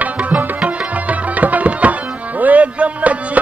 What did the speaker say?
وېږم نه.